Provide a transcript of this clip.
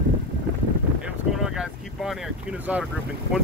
Hey, what's going on, guys? Keep on here at Kunes Auto Group in Quincy.